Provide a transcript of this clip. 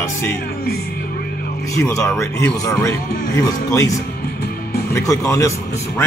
See, he was glazing. Let me click on this one. This is